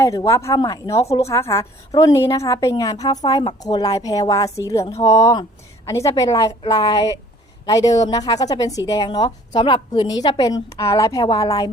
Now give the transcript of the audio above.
หรือว่าผ้าไหมเนาะคุณลูกค้าคะรุ่นนี้นะคะ เป็นงานผ้าฝ้ายหมักโคนลายแพรวาสีเหลืองทอง อันนี้จะเป็นลายเดิมนะคะ ก็จะเป็นสีแดงเนาะสำหรับผืนนี้จะเป็นลายแพรวาลาย